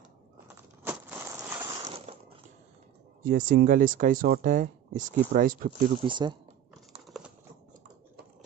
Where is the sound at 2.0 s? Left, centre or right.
Right.